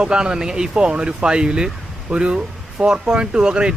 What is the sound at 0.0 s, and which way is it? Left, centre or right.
Speech, centre.